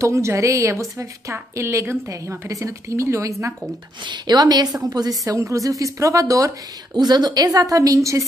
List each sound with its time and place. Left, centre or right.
0.0 s a woman's voice: right
4.0 s a woman's voice: right
4.8 s a woman's voice: right